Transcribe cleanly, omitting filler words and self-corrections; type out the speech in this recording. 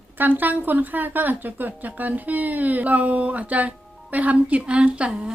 การสร้างคุณค่าก็อาจจะเกิดจากการที่เราอาจจะไปทำจิตอาสา